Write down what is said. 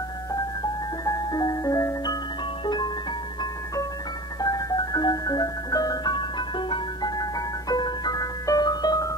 (no speech)